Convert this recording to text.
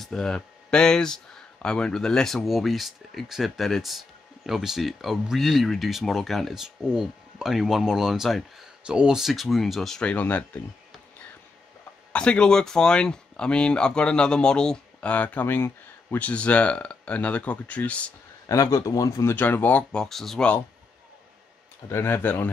The bears, I went with the lesser Warbeast, except that it's obviously a really reduced model count. It's all only one model on its own. So all 6 wounds are straight on that thing. I think it'll work fine. I mean, I've got another model coming, which is another Cockatrice, and I've got the one from the Joan of Arc box as well. I don't have that on